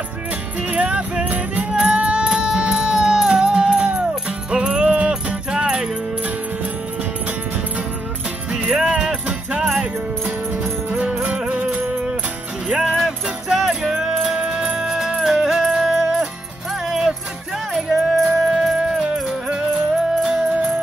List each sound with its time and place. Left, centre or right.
0.6 s music: centre
8.5 s jingle bell: right
10.2 s music: right
12.6 s jingle bell: centre
14.2 s music: centre
20.2 s music: centre